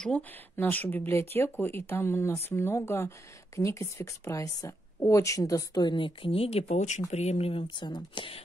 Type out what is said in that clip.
Нашу библиотеку, и там у нас много книг из Фикс Прайса. Очень достойные книги по очень приемлемым ценам.